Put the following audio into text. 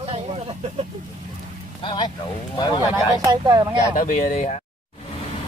Đủ mới giờ chạy. Tới bia đi hả?